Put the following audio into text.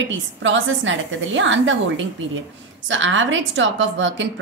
Process நடக்குது இல்லையா, அந்த holding period. So average stock of work in.